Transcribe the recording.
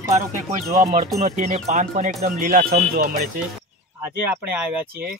પારો કે કોઈ જોવા મળતું નથી અને પાન પણ એકદમ લીલાછમ જોવા મળે છે. આજે આપણે આવ્યા છીએ.